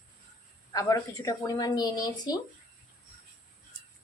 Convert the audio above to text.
আবারও কিছুটা পরিমাণ নিয়ে নিয়েছি।